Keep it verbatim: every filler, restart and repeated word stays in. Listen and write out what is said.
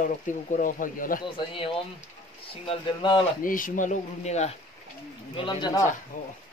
Rokti ko koro pha gyola. To sani om single delna la. Ni shuma lok rumega. Nolam jana.